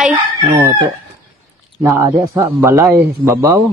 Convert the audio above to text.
Oo, to. Naa diya sa balay, sa babaw.